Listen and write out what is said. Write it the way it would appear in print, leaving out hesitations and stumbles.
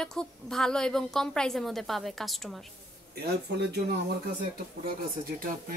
খুব ভালো এবং কম প্রাইসের মধ্যে পাবে কাস্টমার। হেয়ার ফলের জন্য আমার কাছে একটা প্রোডাক্ট আছে, যেটা আপনি